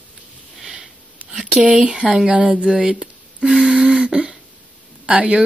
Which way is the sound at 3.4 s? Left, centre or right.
Centre.